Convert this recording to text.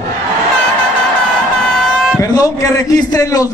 Perdón, que registren los